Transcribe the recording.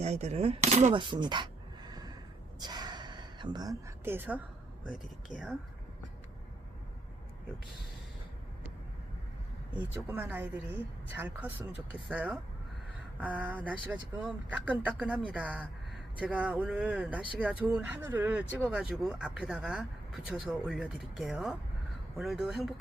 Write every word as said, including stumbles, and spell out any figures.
이 아이들을 심어봤습니다. 자, 한번 확대해서 보여드릴게요. 여기 이 조그만 아이들이 잘 컸으면 좋겠어요. 아, 날씨가 지금 따끈따끈합니다. 제가 오늘 날씨가 좋은 하늘을 찍어가지고 앞에다가 붙여서 올려드릴게요. 오늘도 행복.